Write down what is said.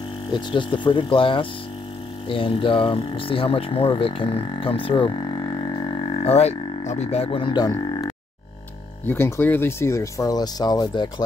It's just the fritted glass, and we'll see how much more of it can come through. All right, I'll be back when I'm done. You can clearly see there's far less solid that